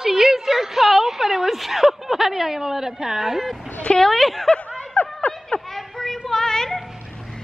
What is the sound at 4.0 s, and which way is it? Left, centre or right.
Speech, centre.